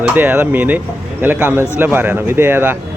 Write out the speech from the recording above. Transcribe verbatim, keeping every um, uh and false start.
ഇത് ഏതാ മീൻ? നിങ്ങളെ കമൻസിൽ പറയണം, ഇത് ഏതാ?